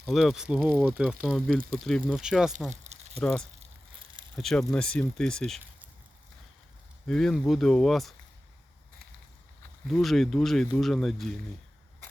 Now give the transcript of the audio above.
Але обслуговувати автомобіль потрібно вчасно, раз, хоча б на 7 тисяч. І він буде у вас дуже і дуже і дуже надійний.